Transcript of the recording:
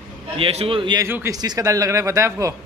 यशु किस चीज़ का डर लग रहा है पता है आपको?